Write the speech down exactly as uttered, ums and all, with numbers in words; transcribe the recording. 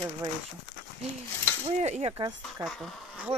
Вижу. Во яка скато. Во.